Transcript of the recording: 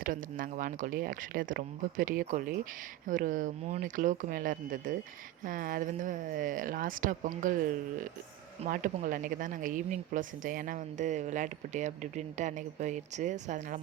வந்திருந்தாங்க வான்கோழி. ஆக்சுவலி அது ரொம்ப பெரிய கோழி, ஒரு 3 கிலோவுக்கு மேலே இருந்தது. அது வந்து லாஸ்ட்டாக பொங்கல், மாட்டுப் பொங்கல் அன்றைக்கி தான் நாங்கள் ஈவினிங் போல் செஞ்சோம். ஏன்னா வந்து விளையாட்டு போட்டி அப்படி இப்படின்ட்டு அன்றைக்கி போயிடுச்சு. ஸோ அதனால்.